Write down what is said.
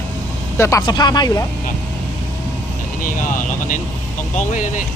แต่ปรับสภาพให้อยู่แล้ว ครับ แต่ที่นี่ก็เราก็เน้นตรงๆเลยนี่